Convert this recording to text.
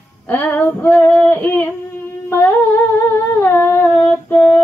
أفإن مات.